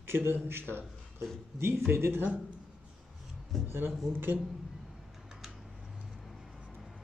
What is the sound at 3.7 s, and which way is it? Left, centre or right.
Speech, right.